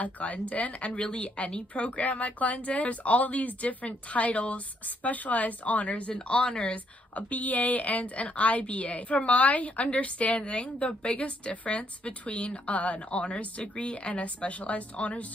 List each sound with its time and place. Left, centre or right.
0.0 s a woman's voice: left